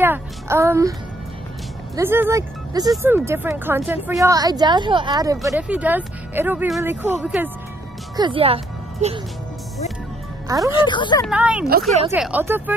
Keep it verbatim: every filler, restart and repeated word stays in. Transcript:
Yeah, um, this is like, this is some different content for y'all. I doubt he'll add it, but if he does, it'll be really cool because, cause yeah. I don't have It goes at nine. Okay, okay, Ulta first.